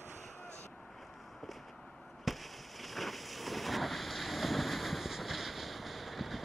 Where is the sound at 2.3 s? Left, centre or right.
Centre.